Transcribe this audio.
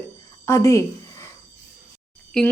അതെ.